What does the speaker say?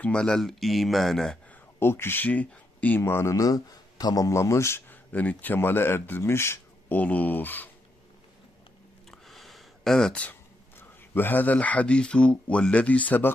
İmane. O kişi imanını tamamlamış, yani kemale erdirmiş olur. Evet. Ve hâzel hadîsu vellezî.